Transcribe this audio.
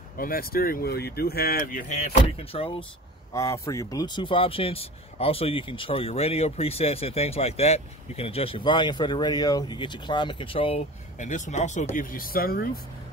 On that steering wheel, you do have your hand-free controls for your Bluetooth options. Also, you control your radio presets and things like that. You can adjust your volume for the radio. You get your climate control. And this one also gives you sunroof.